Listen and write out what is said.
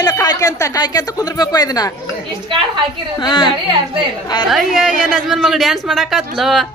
ಇಲ್ಲ, ಕಾಯ್ಕೆಂತ ಕಾಯ್ಕೆಂತ ಕುಂದ್ರಬೇಕು ಇದನ್ನ. ಅಯ್ಯ, ಏನ್ ಅಜ್ಮನ್ ಮಗಳು ಡ್ಯಾನ್ಸ್ ಮಾಡಾಕತ್ಲು.